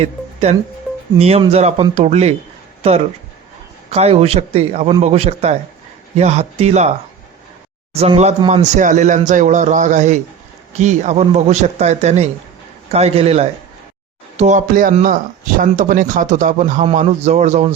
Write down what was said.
त्या नियम जर आपण तोडले तर काय होऊ शकते आपण बघू शकताय. या हत्तीला जंगलात माणसे आलेल्यांचा एवढा राग आहे की आपण बघू शकताय त्याने काय केलेलं आहे. तो आपले अन्न शांतपणे खात होता, पण हा माणूस जवळ जाऊन.